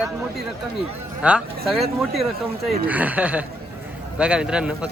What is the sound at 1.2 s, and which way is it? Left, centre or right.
Speech, centre.